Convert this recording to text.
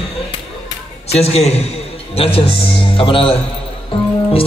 Así es que, gracias, camarada.